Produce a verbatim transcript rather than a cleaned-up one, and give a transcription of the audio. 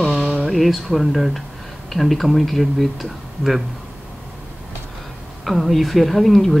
Uh, A S four hundred can be communicated with web. Uh, if you are having your